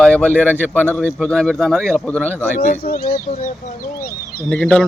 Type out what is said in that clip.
ఎవరు లేరని చెప్పన్నారు. రేపు పొద్దున పెడతాన్నారు, ఇలా పొద్దున అయిపోయింది. ఎన్ని క్వింటాలు?